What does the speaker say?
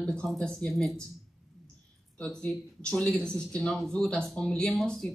Bekommt das hier mit. Dort sie, entschuldige, dass ich genau so das formulieren muss. Sie